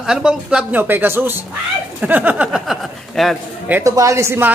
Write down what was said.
Ano bang club nyo? Pegasus? Ayan. Ito bali si